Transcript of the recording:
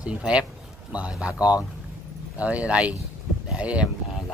Xin phép mời bà con tới đây để em.